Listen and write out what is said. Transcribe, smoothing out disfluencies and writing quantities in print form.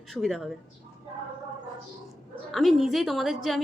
সুবিধা হবে। আমি নিজেই তোমাদের যে আমি।